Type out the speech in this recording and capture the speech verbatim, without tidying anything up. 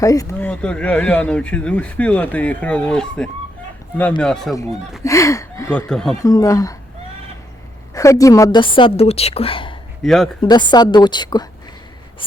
Ну, то ж я глянув, чи успіла ти їх розвести. На м'ясо буде. Котам. Да. Ходімо до садочку. Як? До садочку.